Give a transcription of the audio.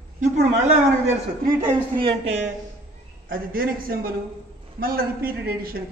ఇప్పుడు మళ్ళీ మనకు తెలుసు 3 times 3 అంటే అది దేనికి సింబల్? మళ్ళీ రిపీటెడ్ ఎడిషన్కి.